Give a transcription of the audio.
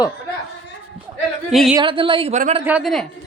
ಈಗ ಹೇಳ್ತೀನಿಲ್ಲ, ಈಗ ಬರಬೇಡ ಅಂತ ಹೇಳ್ತೀನಿ.